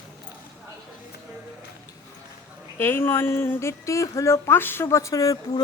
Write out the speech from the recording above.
এই মন্দিরটি হলো 500 বছরের পুরনো।